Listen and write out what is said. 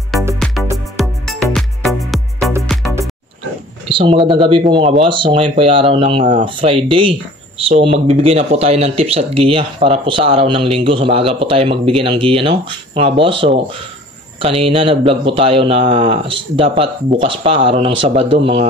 Isang magandang gabi po mga boss. So ngayon po ay araw ng Friday. So magbibigay na po tayo ng tips at giya para po sa araw ng linggo. So maaga po tayo magbigay ng giya, no mga boss. So kanina nag-vlog po tayo na dapat bukas pa araw ng Sabado, mga